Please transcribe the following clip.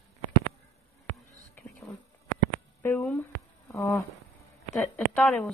Just gonna kill him. Boom. Oh, I thought it was.